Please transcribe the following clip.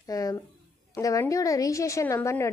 இந்த வண்டியோட ரிஜிஸ்ட்ரேஷன் நம்பர்னு.